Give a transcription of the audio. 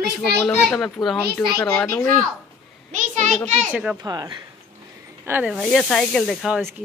किसी को बोलोगे तो मैं पूरा होम टूर करवा दूंगी। ये देखो पीछे का पहाड़। अरे भैया साइकिल दिखाओ इसकी।